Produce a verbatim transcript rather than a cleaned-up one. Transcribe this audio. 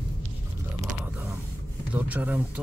Onda malo da vam dočaram to.